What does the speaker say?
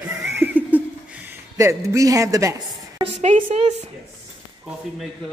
That we have the best spaces. Yes. Coffee maker.